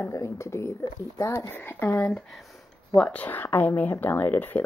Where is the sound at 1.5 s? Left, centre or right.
Left.